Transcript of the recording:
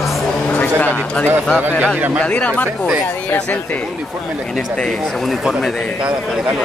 Ahí está la diputada federal Yadira Marcos presente en este segundo informe de